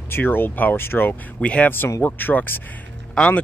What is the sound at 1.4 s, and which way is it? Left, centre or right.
Speech, left.